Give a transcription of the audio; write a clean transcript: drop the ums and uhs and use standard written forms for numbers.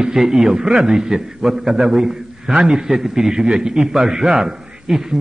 Иов, радуйся. Вот когда вы сами все это переживете, и пожар, и